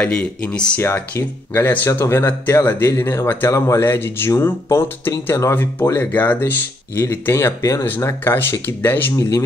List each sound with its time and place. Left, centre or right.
0.0 s speech: centre; by 7.8 s left
8.0 s speech: left